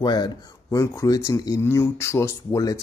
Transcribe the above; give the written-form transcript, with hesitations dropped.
Required when creating a new Trust Wallet.